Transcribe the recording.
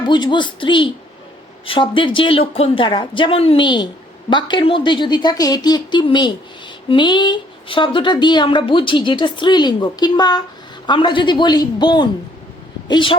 বুঝবো স্ত্রী শব্দের যে লক্ষণ দ্বারা, যেমন মেয়ে, বাক্যের মধ্যে যদি থাকে এটি একটি মেয়ে, মেয়ে শব্দটা দিয়ে আমরা বুঝছি যেটা স্ত্রীলিঙ্গ। কিংবা আমরা যদি বলি বোন, এই সব।